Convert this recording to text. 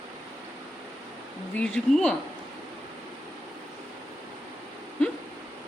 വിഴുങ്ങുക.